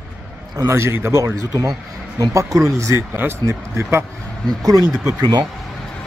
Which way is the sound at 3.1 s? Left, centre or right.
Right.